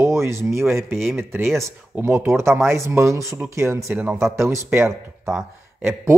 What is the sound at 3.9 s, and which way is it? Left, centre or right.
Speech, right.